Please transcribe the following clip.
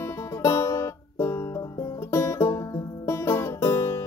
(no speech)